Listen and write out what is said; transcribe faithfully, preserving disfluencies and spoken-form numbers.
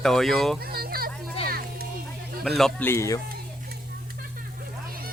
โตอยู่ มันหลบหลีอยู่